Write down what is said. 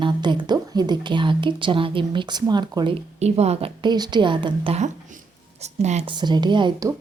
ತೆಗೆದು ಇದಕ್ಕೆ ಹಾಕಿ ಚೆನ್ನಾಗಿ ಮಿಕ್ಸ್ ಮಾಡ್ಕೊಳ್ಳಿ. ಇವಾಗ ಟೇಸ್ಟಿ ಆದಂತಹ ಸ್ನ್ಯಾಕ್ಸ್ ರೆಡಿ ಆಯಿತು.